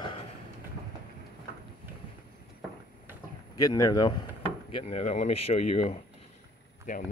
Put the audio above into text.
Getting there though. Getting there though. Let me show you down.